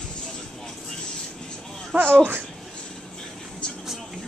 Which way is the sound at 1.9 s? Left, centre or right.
Right.